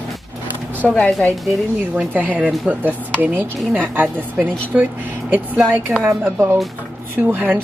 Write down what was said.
So guys, I did indeed went ahead and put the spinach in. I add the spinach to it. It's like about 2 handfuls.